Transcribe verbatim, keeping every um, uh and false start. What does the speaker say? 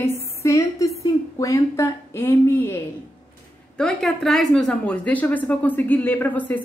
Cento e cinquenta mililitros. Então, aqui atrás, meus amores, deixa eu ver se eu vou conseguir ler pra vocês.